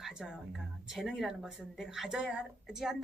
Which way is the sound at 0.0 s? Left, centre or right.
Centre.